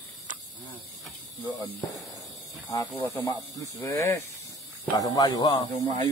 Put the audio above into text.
Loon. Aku rasa makblus wis. Langsung mlayu, ha. Langsung mlayu.